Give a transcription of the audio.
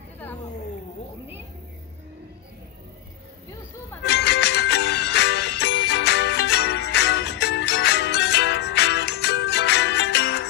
घुम्ने।